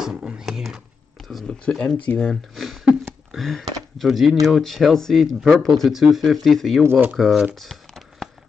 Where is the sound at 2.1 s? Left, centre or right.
Left.